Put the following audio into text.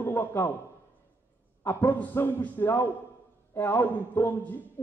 No local. A produção industrial é algo em torno de